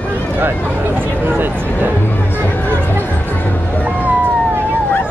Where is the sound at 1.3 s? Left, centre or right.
Right.